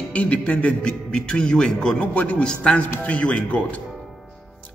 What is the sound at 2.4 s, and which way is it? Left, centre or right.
A man's voice, left.